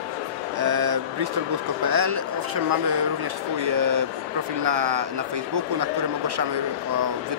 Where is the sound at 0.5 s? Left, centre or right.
Right.